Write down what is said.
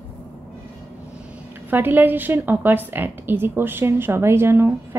Fertilization occurs at, easy question, সবাই জানো।